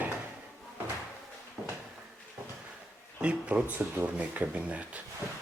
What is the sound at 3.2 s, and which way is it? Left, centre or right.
Speech, centre.